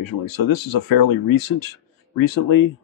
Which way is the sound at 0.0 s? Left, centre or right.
Left.